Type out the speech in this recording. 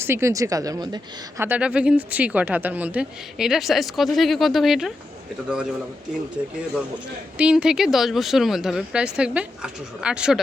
সিকোয়েন্সি কাজের মধ্যে। হাতাটা হবে কিন্তু থ্রি কোয়ার্টার হাতার মধ্যে। এটার সাইজ কত থেকে কত ভাই এটা? এটা দেওয়া যাবে আপনার 3 থেকে 10 বছর। 3 থেকে 10 বছরের মধ্যে হবে। প্রাইস থাকবে 800 টাকা। 800 টাকা।